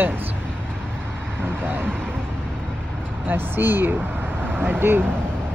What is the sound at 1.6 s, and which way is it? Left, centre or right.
Speech, right.